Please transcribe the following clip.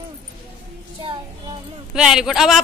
Very good. अब आप।